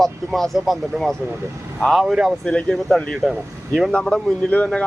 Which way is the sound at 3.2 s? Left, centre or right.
Centre.